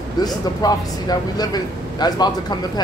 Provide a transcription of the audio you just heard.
This is the prophecy that we live in that's about to come to pass.